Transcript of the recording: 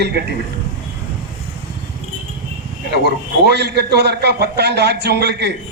கட்டிவிட்டு. ஒரு கோயில் கட்டுவதற்கா 10 ஆண்டு ஆட்சி உங்களுக்கு?